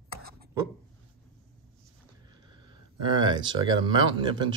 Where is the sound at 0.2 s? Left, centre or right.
Right.